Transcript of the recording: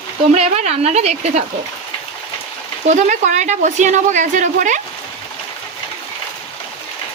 তোমরা এবার রান্নাটা দেখতে থাকো। প্রথমে কড়াইটা বসিয়ে নেবো গ্যাসের ওপরে।